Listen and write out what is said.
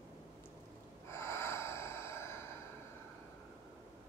(no speech)